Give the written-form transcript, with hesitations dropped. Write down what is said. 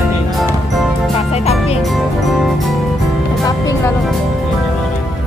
ฝากใส่ท็อปปิ้ง ใส่ท็อปปิ้งแล้วลูก